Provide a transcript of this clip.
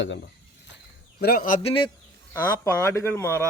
കണ്ടോ? അന്നേരം അതിന് ആ പാടുകൾ മാറാൻ.